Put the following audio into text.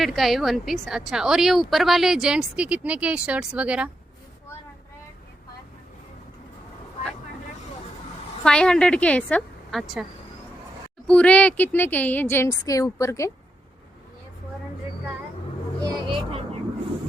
का है one piece. अच्छा, और ये ऊपर वाले जेंट्स के कितने के हैं शर्ट्स वगैरह? 400, 500, 500, 400। 500 के है सब। अच्छा, पूरे कितने के हैं ये जेंट्स के ऊपर के? ये 400 का है, ये 800 का है।